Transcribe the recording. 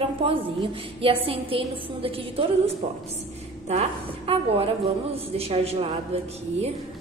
Um pozinho e assentei no fundo aqui de todos os potes, tá? Agora, vamos deixar de lado aqui.